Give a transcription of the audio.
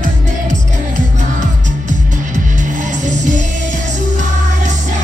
Mitgebracht. Es ist jedes Mal dasselbe.